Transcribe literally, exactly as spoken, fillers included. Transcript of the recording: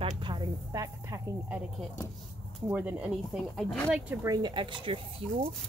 Backpacking, backpacking etiquette more than anything. I do like to bring extra fuel.